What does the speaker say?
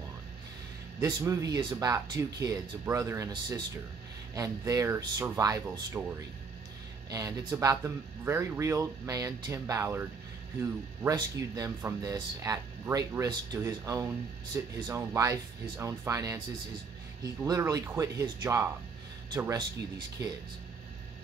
On. This movie is about two kids, a brother and a sister, and their survival story. And it's about the very real man, Tim Ballard, who rescued them from this at great risk to his own life, his own finances. He literally quit his job to rescue these kids.